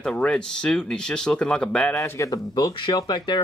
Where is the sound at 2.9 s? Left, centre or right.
Left.